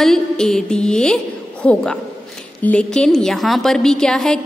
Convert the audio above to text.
ADA होगा। लेकिन यहाँ पर भी क्या है?